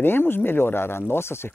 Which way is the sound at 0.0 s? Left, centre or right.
Left.